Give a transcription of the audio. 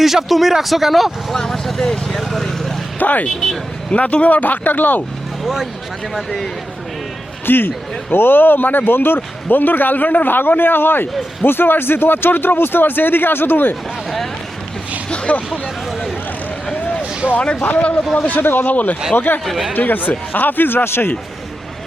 হিসাব তুমি রাখছো কেন? ও আমার সাথে শেয়ার করে এগুলা। তাই না? তুমি আবার ভাগ টাগ লাও? ওই মাঝে মাঝে একটু। কি? ও মানে বন্ধুর বন্ধুর গার্লফ্রেন্ডের ভাগও নেওয়া হয়, বুঝতে পারছি তোমার চরিত্র, বুঝতে পারছি। এইদিকে আসো তুমি। তো অনেক ভালো লাগলো তোমাদের সাথে কথা বলে। ওকে, ঠিক আছে। হাফিজ রাজশাহী।